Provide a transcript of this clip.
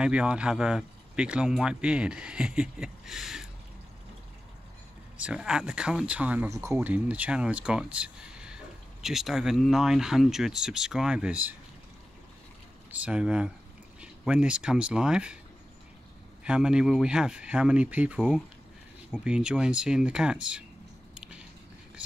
Maybe I'll have a big long white beard. So at the current time of recording, the channel has got just over 900 subscribers. So when this comes live, how many will we have? How many people will be enjoying seeing the cats? Because